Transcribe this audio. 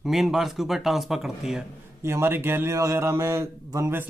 Main bars के ऊपर transfer करती है। ये हमारे गैलरी वगैरह में वन वे।